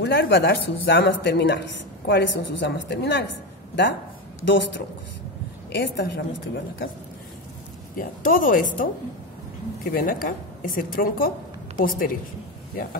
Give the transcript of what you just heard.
Va a dar sus ramas terminales. ¿Cuáles son sus ramas terminales? Da dos troncos. Estas ramas que ven acá. ¿Ya? Todo esto que ven acá es el tronco posterior. ¿Ya?